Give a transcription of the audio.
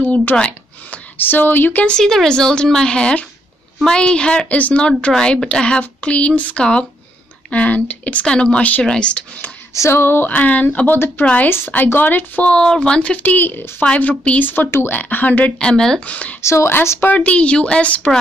Too dry. So you can see the result in my hair. My hair is not dry, but I have clean scalp and it's kind of moisturized. So, and about the price, I got it for 155 rupees for 200 ml. So as per the US